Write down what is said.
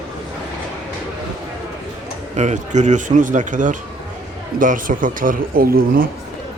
Evet, görüyorsunuz ne kadar dar sokaklar olduğunu.